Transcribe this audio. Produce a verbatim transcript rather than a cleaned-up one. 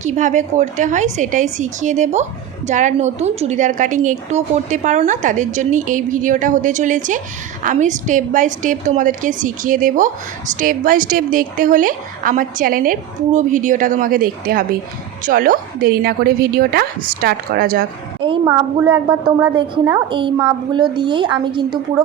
কিভাবে করতে হয় সেটাই শিখিয়ে দেব। যারা নতুন চুড়িদার কাটিং একটুও করতে পারো না, তাদের জন্যই এই ভিডিওটা হতে চলেছে। আমি step by step তোমাদেরকে শিখিয়ে দেব। Step by step দেখতে হলে আমার চ্যানেলের পুরো ভিডিওটা তোমাকে দেখতে হবে। চলো দেরি না করে ভিডিওটা স্টার্ট করা যাক। এই মাপগুলো একবার তোমরা দেখে নাও। এই মাপগুলো দিয়েই আমি কিন্তু পুরো।